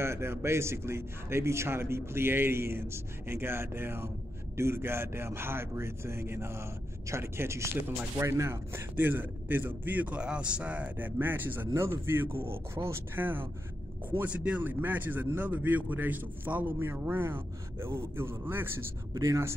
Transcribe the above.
Goddamn, basically, they be trying to be Pleiadians and goddamn do the goddamn hybrid thing and try to catch you slipping. Like right now, there's a vehicle outside that matches another vehicle across town, coincidentally matches another vehicle that used to follow me around. It was a Lexus, but then I